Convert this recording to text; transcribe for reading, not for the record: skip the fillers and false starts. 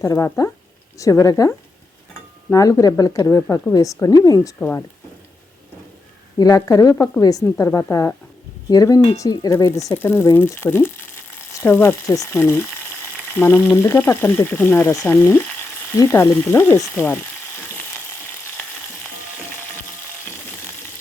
తర్వాత చివరగా 4 రెబ్బల కరివేపాకు వేసుకొని వేయించుకోవాలి. ఇలా కరివేపాకు వేసిన తర్వాత 20 నుంచి 25 సెకండ్లు వేయించుకొని స్టవ్ ఆఫ్ చేసుకొని మనం ముందుగా పక్కన పెట్టుకున్న రసాన్ని ఈ తాలింపులో వేసుకోవాలి.